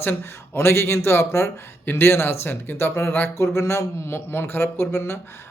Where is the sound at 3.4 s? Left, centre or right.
Left.